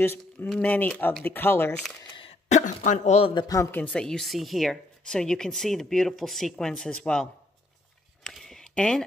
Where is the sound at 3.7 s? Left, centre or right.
Left.